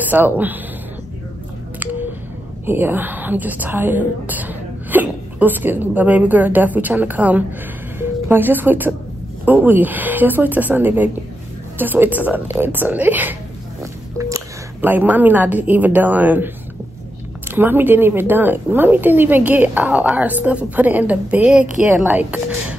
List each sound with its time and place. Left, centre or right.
0.0 s a woman's voice: centre
2.6 s a woman's voice: centre
17.5 s a woman's voice: centre